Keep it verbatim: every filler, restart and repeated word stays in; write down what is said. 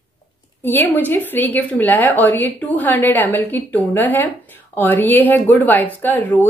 ये मुझे free gift मिला है और ये दो सौ एम एल की टोनर है और ये है गुड वाइब्स का रोज।